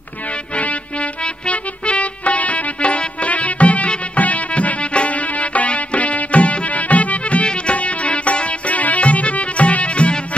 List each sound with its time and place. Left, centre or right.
0.6 s music: left